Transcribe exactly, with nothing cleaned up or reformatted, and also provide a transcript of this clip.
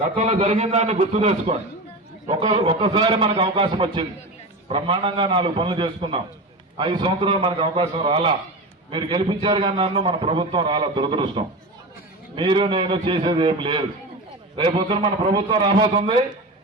గతంలో జరిగిన దాన్ని గుర్తు చేసుకోండి. ఒక ఒక్కసారి మనకు అవకాశం వచ్చింది, బ్రహ్మాండంగా నాలుగు పనులు చేసుకున్నాం. ఐదు సంవత్సరాలు మనకు అవకాశం రాలా. మీరు గెలిపించారు కానీ నన్ను, మన ప్రభుత్వం రాలా, దురదృష్టం. మీరు నేను చేసేది ఏం లేదు. రేపొద్దున మన ప్రభుత్వం రాబోతుంది.